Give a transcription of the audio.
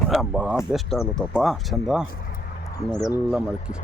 ಅಬ್ಬಾ, ಬೆಸ್ಟ್ ಆಗ್ಲತ್ತಪ್ಪ, ಚಂದ ನೋಡಿ ಎಲ್ಲ ಮೊಳಕೆ.